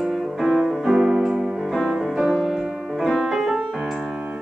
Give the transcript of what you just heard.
(no speech)